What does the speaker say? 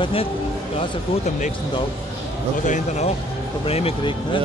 Halt nicht so gut am nächsten Tag. Oder in der Nacht Probleme kriegt. Ne?